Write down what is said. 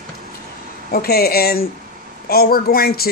Okay, and all we're going to